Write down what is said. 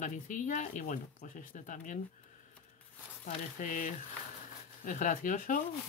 Naricilla. Y bueno, pues este también parece es gracioso.